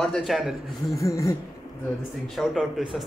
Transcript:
Not the channel. This thing. Shout out to.